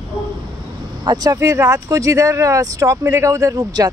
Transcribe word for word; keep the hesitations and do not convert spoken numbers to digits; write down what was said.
अच्छा, फिर रात को जिधर स्टॉप मिलेगा उधर रुक जाते.